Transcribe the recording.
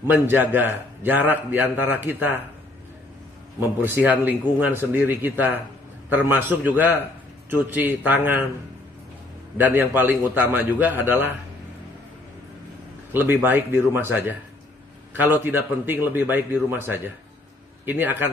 Menjaga jarak di antara kita, membersihkan lingkungan sendiri kita, termasuk juga cuci tangan. Dan yang paling utama juga adalah lebih baik di rumah saja. Kalau tidak penting, lebih baik di rumah saja. Ini akan